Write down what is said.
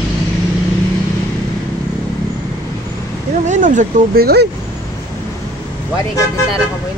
Inom-inom sa tubig oy. Wari ka kita na kamo.